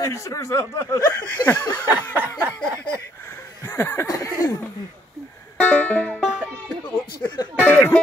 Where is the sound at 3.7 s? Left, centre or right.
Left.